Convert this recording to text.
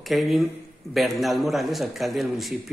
Kevin Bernal Morales, alcalde del municipio.